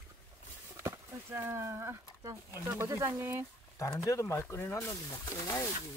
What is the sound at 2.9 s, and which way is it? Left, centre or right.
Speech, right.